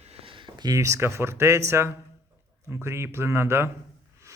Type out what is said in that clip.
Київська фортеця укріплена, да?